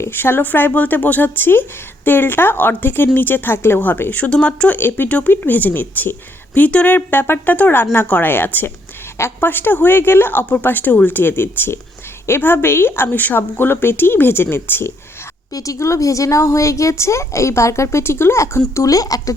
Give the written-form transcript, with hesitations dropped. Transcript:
Shallow fry বলতে বোঝাচ্ছি তেলটা অর্ধেকের নিচে থাকলেও হবে, শুধুমাত্র এপিট ওপিট ভেজে নিচ্ছি। ভিতরের ব্যাপারটা তো রান্না করাই আছে। এক পাশটা হয়ে গেলে অপর পাশটা উল্টিয়ে দিচ্ছি। এভাবেই আমি সবগুলো পেটিই ভেজে নিচ্ছি। পেটিগুলো ভেজে নেওয়া হয়ে গেছে। এই বার্গার পেটিগুলো এখন তুলে একটা